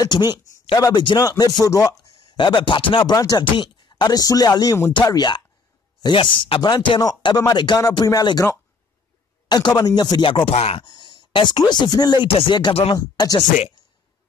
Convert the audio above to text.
Ɛtumi ɛba bɛgyina midfield hɔ, ɛbɛ partner aberante din ade Sule Ali Muntaria. Yes, aberanteɛ no ɛbɛma de Ghana Premier League no nkɔba no nya fidi agorɔ paa. Exclusive ne latest yɛ gada no ɛkyɛ sɛ.